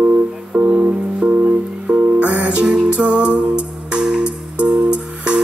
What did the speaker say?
아직도.